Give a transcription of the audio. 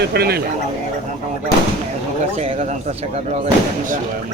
ఏకదంతస్య.